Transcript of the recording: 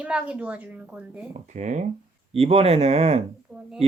마지막에 놓아주는 건데. 오케이. 이번에는 이번에.